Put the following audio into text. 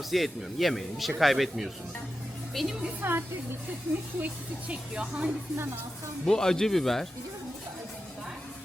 Tavsiye etmiyorum. Yemeyin. Bir şey kaybetmiyorsunuz. Benim bir saattir dikkatimi şu ikisi çekiyor. Hangisinden alsam? Bu acı biber. Biliyorum, bu da acı biber.